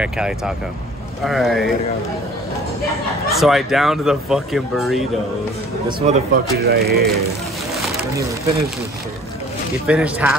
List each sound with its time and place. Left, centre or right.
1.2 s speech: centre
3.3 s speech: centre
5.9 s speech: right
9.8 s speech: centre